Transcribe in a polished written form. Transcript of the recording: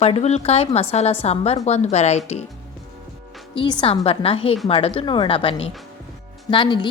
ಪಡವಲಕಾಯಿ ಮಸಾಲ ಸಾಂಬಾರು ಒಂದು ವೆರೈಟಿ. ಈ ಸಾಂಬಾರನ್ನ ಹೇಗೆ ಮಾಡೋದು ನೋಡೋಣ ಬನ್ನಿ. ನಾನಿಲ್ಲಿ